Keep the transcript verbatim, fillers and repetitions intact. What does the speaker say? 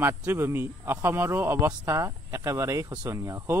মাতৃভূমি অসমৰো অৱস্থা একেবাৰেই শোচনীয়। সৌ।